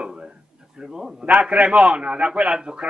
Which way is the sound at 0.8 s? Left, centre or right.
Centre.